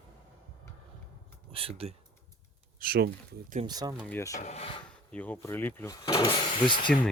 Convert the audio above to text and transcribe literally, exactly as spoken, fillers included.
Ось сюди. Щоб тим самим я ще його приліплю до, до стіни.